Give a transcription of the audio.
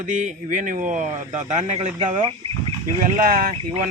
ಇವೇನು ಇವು ಧಾನ್ಯಗಳಿದ್ದಾವೋ ಇವೆಲ್ಲ ಇವನ್ನ.